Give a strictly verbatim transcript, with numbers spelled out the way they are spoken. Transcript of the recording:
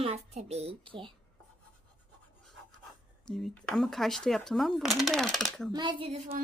Olmaz tabii ki. Evet ama karşıda yap, tamam mı? Burada da yap bakalım. My telefon.